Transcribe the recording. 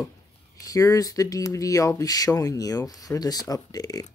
Here's the DVD I'll be showing you for this update.